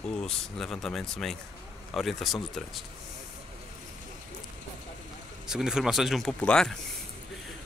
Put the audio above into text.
Os levantamentos também, a orientação do trânsito. Segundo informações de um popular,